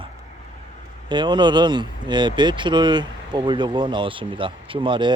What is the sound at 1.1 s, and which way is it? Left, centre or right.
Speech, centre.